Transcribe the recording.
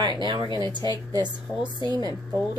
Alright, now we're going to take this whole seam and fold